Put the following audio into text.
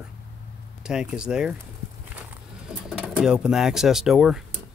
Tank is there. You open the access door.